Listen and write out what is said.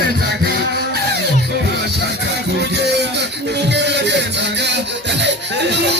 Urashaka kugenda.